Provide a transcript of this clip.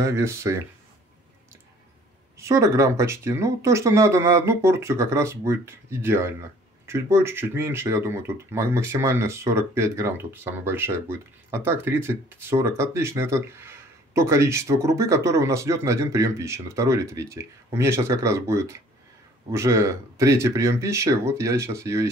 На весы. 40 грамм почти. Ну, то, что надо на одну порцию, как раз будет идеально. Чуть больше, чуть меньше. Я думаю, тут максимально 45 грамм тут самая большая будет. А так 30-40. Отлично. Это то количество крупы, которое у нас идет на один прием пищи, на второй или третий. У меня сейчас как раз будет уже третий прием пищи. Вот я сейчас ее и